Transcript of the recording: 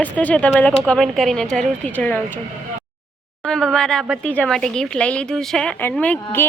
મસ્ત છે, તમે લોકો કમેન્ટ કરીને જરૂરથી જણાવજો. અમે મારા ભત્રીજા માટે ગિફ્ટ લઈ લીધું છે એન્ડ મેં ગેમ.